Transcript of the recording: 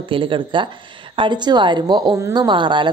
വൃത്തിയിൽ കിടക്കുക. അടിച്ചു വാരുമ്പോൾ ഒന്ന് മാറാല.